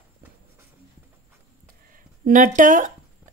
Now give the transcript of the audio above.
ನಟ.